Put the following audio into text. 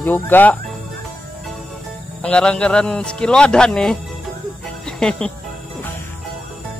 Juga. Anggaran-anggaran sekilo ada nih.